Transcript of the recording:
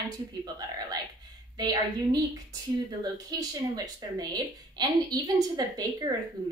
Two people that are alike. They are unique to the location in which they're made and even to the baker who